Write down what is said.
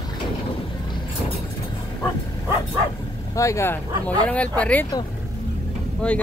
Oiga, como vieron el perrito. Oiga.